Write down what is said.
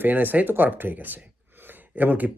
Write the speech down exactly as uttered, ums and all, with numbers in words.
NSI তো corrupt হয়ে গেছে, এমনকি।